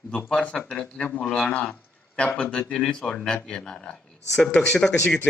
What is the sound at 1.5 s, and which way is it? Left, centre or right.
A man's voice, left.